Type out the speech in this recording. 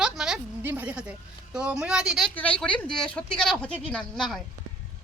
মানে ডিম ভাজি খাচ্ছে। তো মুইও আজ এটাই ট্রাই করিম যে সত্যিকার হচ্ছে কি না না হয়।